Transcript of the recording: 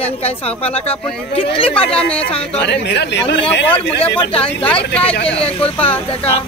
आनी कांय सांगपा नाका, पूण कितली फावटी आमी हें सांगता आनी हें व्हड मुगे पडटा. आनी जाय ट्राय केली हें करपाक ताका.